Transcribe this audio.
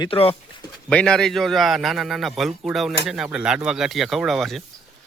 મિત્રો, બન્યા રહીજો. આ નાના નાના ભલકુડાઓને છે ને આપણે લાડવા ગાંઠિયા ખવડાવવા છે.